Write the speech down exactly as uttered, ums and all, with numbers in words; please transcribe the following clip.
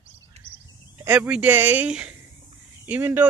Every day, even though